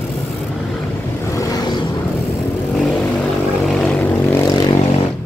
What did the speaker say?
(no speech)